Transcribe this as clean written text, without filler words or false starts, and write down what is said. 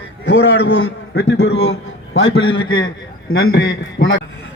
போராடுவோம், வெற்றி பெறுவோம். வாய்ப்பளித்தமைக்கு நன்றி, வணக்கம்.